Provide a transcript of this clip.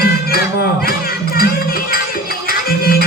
ஆமா.